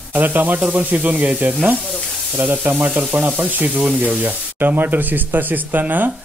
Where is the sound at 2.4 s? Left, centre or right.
Right.